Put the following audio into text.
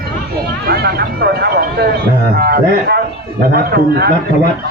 และนะครับคุณณัฐวัฒน์